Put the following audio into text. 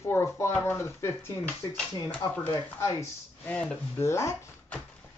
405, we're on to the 15-16 Upper Deck Ice and Black.